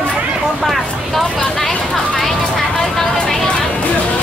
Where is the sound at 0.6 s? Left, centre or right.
Centre.